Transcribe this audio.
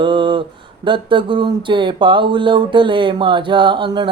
दत्तगुरूंचे पाऊल उठले माझ्या अंगणात.